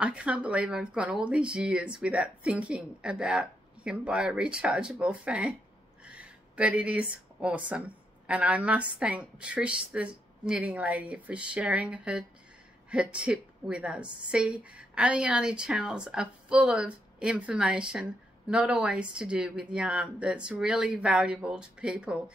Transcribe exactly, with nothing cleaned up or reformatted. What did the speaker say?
I can't believe I've gone all these years without thinking about you can buy a rechargeable fan, but it is awesome. And I must thank Trish the Knitting Lady for sharing her, her tip with us. See, our yarny channels are full of information, not always to do with yarn, that's really valuable to people.